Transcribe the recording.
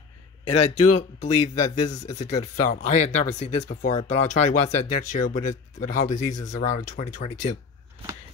And I do believe that this is a good film. I have never seen this before, but I'll try to watch that next year when the holiday season is around in 2022.